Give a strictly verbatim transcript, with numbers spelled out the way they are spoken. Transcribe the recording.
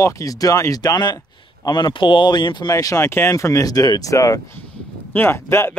He's done, he's done it. I'm gonna pull all the information I can from this dude. So, you know, that,